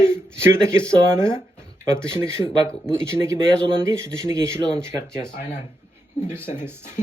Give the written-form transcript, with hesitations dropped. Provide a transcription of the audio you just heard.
Şuradaki soğanı, bak dışındaki şu, bak bu içindeki beyaz olan değil, şu dışındaki yeşil olanı çıkartacağız. Aynen. Bilirseniz.